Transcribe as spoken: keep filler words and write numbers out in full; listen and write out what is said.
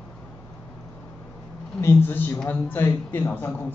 你只喜欢在电脑上控制。